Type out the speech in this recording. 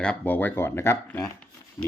ครับบอกไว้ก่อนนะครับนะ